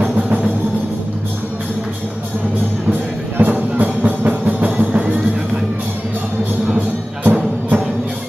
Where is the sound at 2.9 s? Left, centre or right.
Right.